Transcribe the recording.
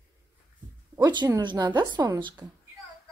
Очень нужна, да, солнышко?